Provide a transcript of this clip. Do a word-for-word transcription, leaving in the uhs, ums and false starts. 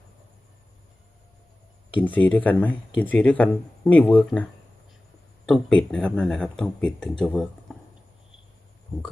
กินฟรีด้วยกันไหมกินฟรีด้วยกันไม่ work นะ ต้องปิดนะครับนั่นแหละครับ ต้องปิดถึงจะ work.